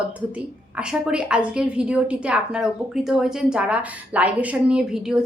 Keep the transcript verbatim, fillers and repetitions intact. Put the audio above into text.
পদ্ধতি। আশা করি আজকের ভিডিওটিতে আপনারা উপকৃত হয়েছেন। যারা লাইগেশন নিয়ে ভিডিও।